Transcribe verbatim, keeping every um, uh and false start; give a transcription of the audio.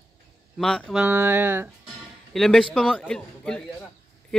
Ma, mga ilang beses pa ma- il, il,